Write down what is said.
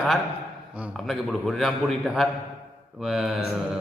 আপনাকে বলবো হরিরামপুর ইটাহার।